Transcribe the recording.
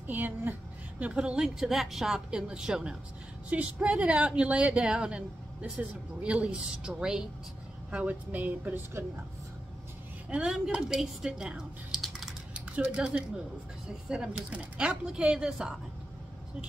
I'm going to put a link to that shop in the show notes. So you spread it out and you lay it down, and this isn't really straight how it's made, but it's good enough. And then I'm going to baste it down so it doesn't move, because like I said, I'm just going to applique this on. So